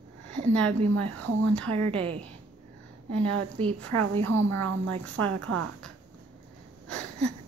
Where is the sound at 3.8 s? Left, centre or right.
Right.